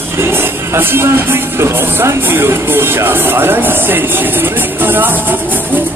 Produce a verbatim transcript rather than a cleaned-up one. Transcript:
はちばんグリッドのさんじゅうろく号車新井選手、それから。